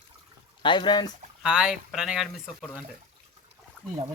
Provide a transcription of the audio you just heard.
Hi friends. Hi Pranay గారు miss ఒక్కడు అంతే.